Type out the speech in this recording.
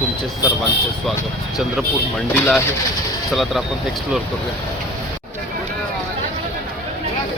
तुमचे सर्वांचे स्वागत. चंद्रपूर मंडीला आहे. चला तर आपण एक्सप्लोअर करूया.